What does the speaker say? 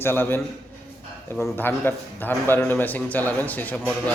চালাবেন এবং ধান বাড়ানো মেশিন চালাবেন, সেসব মোটর।